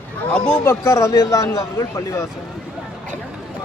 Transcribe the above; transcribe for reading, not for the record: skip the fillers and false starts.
Abu Bakr ரலியல்லாஹு அன்ஹு அவர்கள் பள்ளிவாசல்.